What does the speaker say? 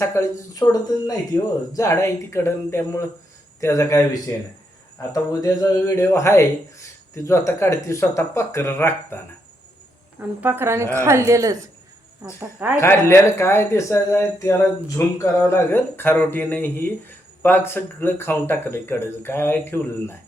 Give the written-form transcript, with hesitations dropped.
सकाळी सोडतच नाही ती हो, झाड आहे तिकडं, त्यामुळं त्याचा काय विषय नाही. आता उद्याचा व्हिडिओ आहे, ती स्वतः काढते स्वतः पाकर राखताना. आणि पाखराने खाल्लेलंच आता काय. खाल्ल्याला काय दिसायचं आहे, त्याला झूम करावं लागेल. खारोटीने ही पाक सगळं खाऊन टाकलंय कडच, काय ठेवलं नाही.